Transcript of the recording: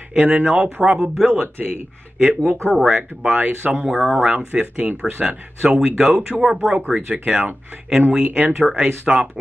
And in all probability, it will correct by somewhere around 15%. So we go to our brokerage account and we enter a stop